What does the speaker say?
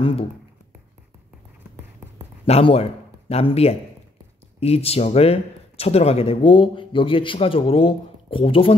남부, 남월, 남비엔 이 지역을 쳐들어가게 되고 여기에 추가적으로 고조선